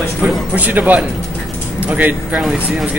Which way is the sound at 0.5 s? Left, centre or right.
Right.